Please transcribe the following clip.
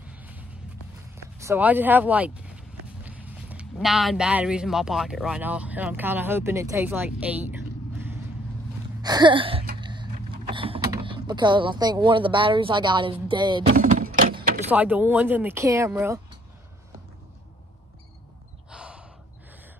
So I just have like 9 batteries in my pocket right now, and I'm kind of hoping it takes like 8. Because I think one of the batteries I got is dead. Just like the ones in the camera.